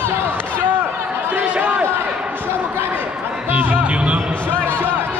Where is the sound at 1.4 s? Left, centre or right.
Right.